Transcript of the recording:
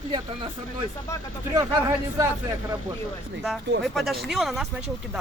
Лет она со мной в трех организациях работала. Да. Мы Кто сказал? Подошли, он на нас начал кидаться.